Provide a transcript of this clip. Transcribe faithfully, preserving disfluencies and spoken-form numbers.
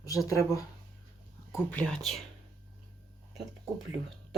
Вже треба купляти. Та куплю.